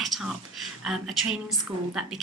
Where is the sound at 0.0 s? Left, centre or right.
Centre.